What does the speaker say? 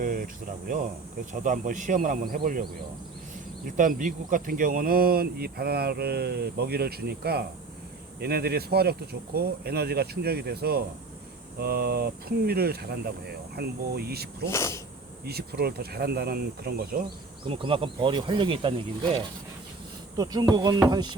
주더라고요. 그래서 저도 한번 시험을 한번 해보려고요. 일단 미국 같은 경우는 이 바나나를 먹이를 주니까 얘네들이 소화력도 좋고 에너지가 충전이 돼서 풍미를 잘한다고 해요. 한 뭐 20%? 20%를 더 잘한다는 그런 거죠. 그러면 그만큼 벌이 활력이 있다는 얘기인데, 또 중국은 한